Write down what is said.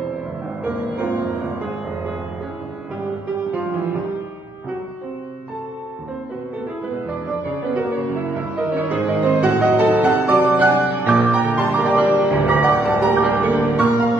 (no speech)